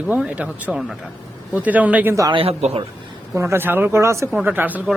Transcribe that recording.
এটা হচ্ছে ওড়নাটা। প্রতিটা ওড়নাই কিন্তু 2.5 হাত বহর, কোনোটা ঝালর করা আছে, কোনোটা টার্সেল করা।